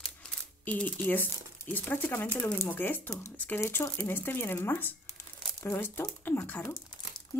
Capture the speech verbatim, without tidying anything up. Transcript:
Y, y, es, y es prácticamente lo mismo que esto. Es que de hecho en este vienen más. Pero esto es más caro.